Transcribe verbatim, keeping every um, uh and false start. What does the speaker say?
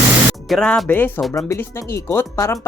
Grabe, sobrang bilis ng ikot, parang.